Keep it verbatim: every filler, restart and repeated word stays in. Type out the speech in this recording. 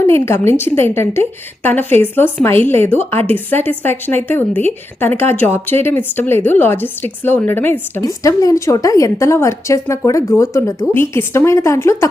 నేను గమనించింది ఏంటంటే తన ఫేస్ లో స్మైల్ లేదు, ఆ డిస్సాటిస్ఫాక్షన్ అయితే ఉంది. తనకు ఆ జాబ్ చేయడం ఇష్టం లేదు, లాజిస్టిక్స్ లో ఉండడమే ఇష్టం. ఇష్టం లేని చోట ఎంతలా వర్క్ చేసినా కూడా గ్రోత్ ఉండదు. నీకు ఇష్టమైన దాంట్లో.